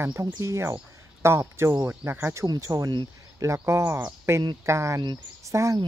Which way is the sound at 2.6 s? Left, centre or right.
Right.